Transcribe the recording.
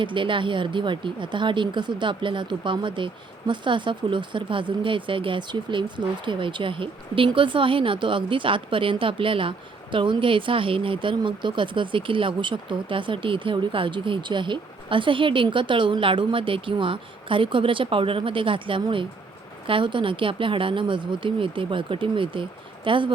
घेतलेला आहे अर्धी वाटी. आता हा डिंकसुद्धा आपल्याला तुपामध्ये मस्त असा फुलोस्तर भाजून घ्यायचा आहे. गॅसची फ्लेम स्लोच ठेवायची आहे. डिंक जो आहे ना तो अगदीच आतपर्यंत आपल्याला तळून घ्यायचा आहे, नाहीतर मग तो कचकच देखील लागू शकतो. त्यासाठी इथे एवढी काळजी घ्यायची आहे. असं हे डिंक तळून लाडूमध्ये किंवा खारी खोबऱ्याच्या पावडरमध्ये घातल्यामुळे काय होतं ना की आपल्या हाडांना मजबूती मिळते, बळकटी मिळते. त्याचबरोबर.